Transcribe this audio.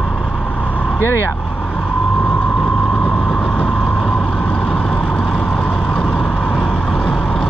Giddy up.